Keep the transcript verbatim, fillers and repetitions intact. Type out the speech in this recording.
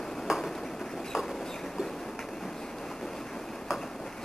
(no speech)